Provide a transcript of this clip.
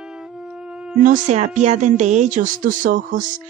No se apiaden de ellos tus ojos.